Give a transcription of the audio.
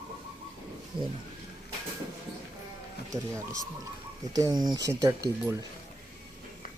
Ayan. Materialis nila. Ito yung center table.